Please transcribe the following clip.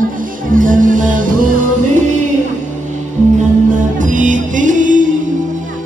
ನನ್ನ ಭೂಮಿ, ನನ್ನ ಪ್ರೀತಿ.